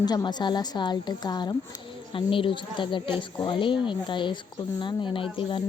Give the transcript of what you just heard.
కొంచెం మసాలా, సాల్ట్, కారం అన్నీ రుచికి తగ్గట్టు వేసుకోవాలి. ఇంకా వేసుకున్నా నేనైతే ఇవన్నీ.